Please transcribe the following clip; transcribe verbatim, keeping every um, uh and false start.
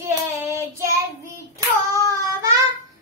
Jai Jai Vithoba.